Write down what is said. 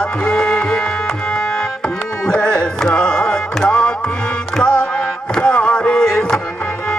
तू है सच्चा पिता सारे।